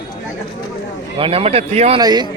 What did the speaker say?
వాడిని ఏమంటే తీయమన్నాయి.